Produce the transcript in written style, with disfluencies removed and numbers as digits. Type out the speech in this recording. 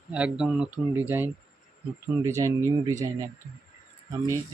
একদম নতুন ডিজাইন, নতুন design, new design একদম। আমি।